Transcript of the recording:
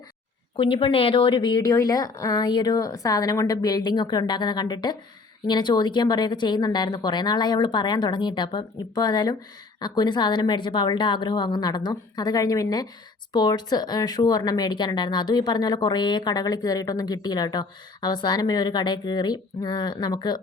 കുഞ്ഞിപ്പെണ്ണ് ഏതോ ഒരു വീഡിയോയിൽ ഈ ഒരു സാധനം കൊണ്ട് ബിൽഡിംഗ് ഒക്കെ ഉണ്ടാക്കുന്നത് കണ്ടിട്ട് ഇങ്ങനെ ചോദിക്കാൻ പറയുകയൊക്കെ ചെയ്യുന്നുണ്ടായിരുന്നു. കുറേ നാളായി അവൾ പറയാൻ തുടങ്ങിയിട്ട്. അപ്പം ഇപ്പോൾ ഏതായാലും അക്കുവിന് സാധനം മേടിച്ചപ്പോൾ അവളുടെ ആഗ്രഹം അങ്ങ് നടന്നു. അത് കഴിഞ്ഞ് പിന്നെ സ്പോർട്സ് ഷൂ ഒരെണ്ണം മേടിക്കാനുണ്ടായിരുന്നു. അതും ഈ പറഞ്ഞ പോലെ കുറേ കടകളിൽ കയറിയിട്ടൊന്നും കിട്ടിയില്ല കേട്ടോ. അവസാനം പിന്നെ ഒരു കടയിൽ കയറി നമുക്ക്.